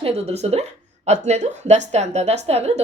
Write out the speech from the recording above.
ಉದುರಿಸಿದ್ರೆ 10ನೇದು ದಸ್ತ ಅಂತ. ದಸ್ತ ಅಂದರೆ.